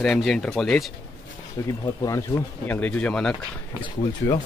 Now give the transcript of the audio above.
MJ inter college, जो कि बहुत पुराना छु, ये अंग्रेजों जमाना स्कूल छु।